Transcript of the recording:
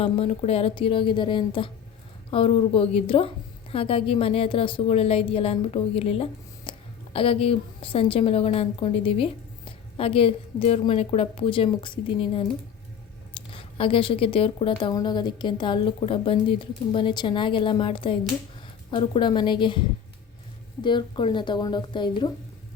ಅಮ್ಮನೂ ಕೂಡ ಯಾರೋ ತೀರೋಗಿದ್ದಾರೆ ಅಂತ ಅವ್ರ ಊರಿಗೆ ಹೋಗಿದ್ದರು. ಹಾಗಾಗಿ ಮನೆ ಹತ್ರ ಹಸುಗಳೆಲ್ಲ ಇದೆಯಲ್ಲ ಅಂದ್ಬಿಟ್ಟು ಹೋಗಿರಲಿಲ್ಲ. ಹಾಗಾಗಿ ಸಂಜೆ ಮೇಲೆ ಹೋಗೋಣ ಅಂದ್ಕೊಂಡಿದ್ದೀವಿ. ಹಾಗೆ ದೇವ್ರ ಮನೆ ಕೂಡ ಪೂಜೆ ಮುಗಿಸಿದ್ದೀನಿ ನಾನು. ಹಾಗೆ ಅಷ್ಟಕ್ಕೆ ದೇವ್ರು ಕೂಡ ತೊಗೊಂಡೋಗೋದಕ್ಕೆ ಅಂತ ಅಲ್ಲೂ ಕೂಡ ಬಂದಿದ್ದರು. ತುಂಬಾ ಚೆನ್ನಾಗೆಲ್ಲ ಮಾಡ್ತಾಯಿದ್ರು. ಅವರು ಕೂಡ ಮನೆಗೆ ದೇವ್ರುಗಳ್ನ ತೊಗೊಂಡೋಗ್ತಾಯಿದ್ರು.